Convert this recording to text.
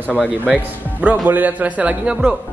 Sama Agi Bikes. Bro, boleh lihat flashnya lagi nggak, bro?